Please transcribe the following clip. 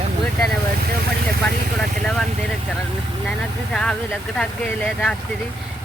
வீட்டில் விட்டு பள்ளிக்கூடத்தில் வந்து இருக்கிறேன். எனக்கு சாவில கிடக்கையில் ராத்திரி.